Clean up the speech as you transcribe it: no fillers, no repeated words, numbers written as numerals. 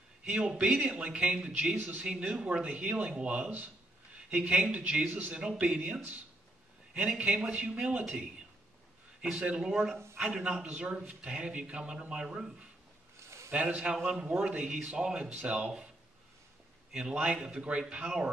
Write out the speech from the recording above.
He obediently came to Jesus. He knew where the healing was. He came to Jesus in obedience, and he came with humility. He said, Lord, I do not deserve to have you come under my roof. That is how unworthy he saw himself in light of the great power.